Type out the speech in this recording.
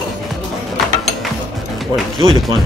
これ勢いで食わない。